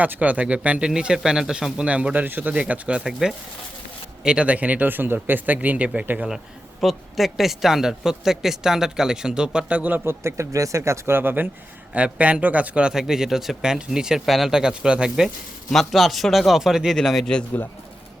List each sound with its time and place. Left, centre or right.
0.0 s a man's voice: right
0.9 s a man's voice: centre
2.1 s speech: right
2.5 s a man's voice: right
3.1 s speech: centre; by 5.5 s right
5.5 s a man's voice: right
6.8 s speech: centre; by 10.1 s right
10.1 s speech: right
11.1 s speech: right
11.9 s a man's voice: right
12.9 s speech: centre
14.6 s speech: centre
15.7 s speech: centre